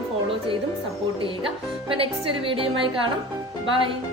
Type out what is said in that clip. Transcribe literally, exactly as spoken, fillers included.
Follow ചെയ്തും support ചെയ്യുക. അപ്പൊ നെക്സ്റ്റ് ഒരു വീഡിയോയുമായി കാണാം. ബൈ.